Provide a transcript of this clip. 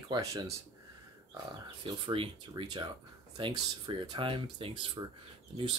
Questions, feel free to reach out. Thanks for your time. Thanks for the new